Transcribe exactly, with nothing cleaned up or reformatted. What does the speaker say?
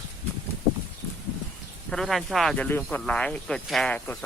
ถ้าทุกท่านชอบอย่าลืมกดไลค์ กดแชร์ กด